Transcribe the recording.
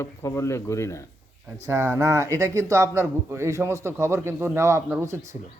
খবর নিয়ে ঘুরি না। আচ্ছা, না এটা কিন্তু আপনার এই সমস্ত খবর কিন্তু নেওয়া আপনার উচিত ছিল।